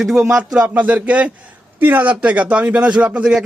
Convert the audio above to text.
দিব মাত্র আপনাদেরকে 3000 টাকা। তো আমি বেনারসি আপনাদেরকে।